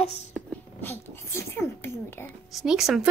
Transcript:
Hey, let's sneak some food. Sneak some food.